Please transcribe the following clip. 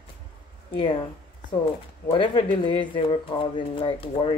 Yeah. So whatever delays they were causing, like worry.